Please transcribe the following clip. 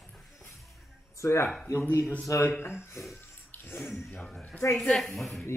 吹啊，用力的吹。再一次。